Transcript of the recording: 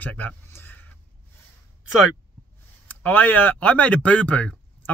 Check that. So, I made a boo-boo.